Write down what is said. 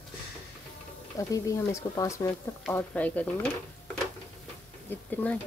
अभी भी हम इसको 5 मिनट तक और फ्राई करेंगे। जितना ही।